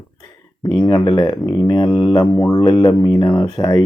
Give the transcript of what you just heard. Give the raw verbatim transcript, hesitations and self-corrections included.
മീൻ കണ്ടില്ലേ, മീൻ നല്ല മുള്ളുള്ള മീനാണ്. പക്ഷേ.